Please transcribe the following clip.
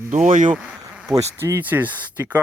Водою по стійці стікає.